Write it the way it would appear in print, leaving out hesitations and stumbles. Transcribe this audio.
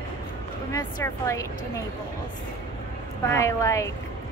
We missed our flight to Naples by like